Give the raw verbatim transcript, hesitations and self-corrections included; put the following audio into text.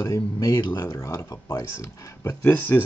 They made leather out of a bison, but this is